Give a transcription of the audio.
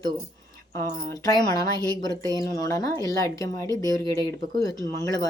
Try ಮಾಡೋಣ, ಹೇಗೆ ಬರುತ್ತೆ ಏನು ನೋಡೋಣ. ಎಲ್ಲ ಅಡುಗೆ ಮಾಡಿ ದೇವ್ರಿಗೆ ಎಡೆ ಇಡಬೇಕು. ಇವತ್ತು ಮಂಗಳವಾರ.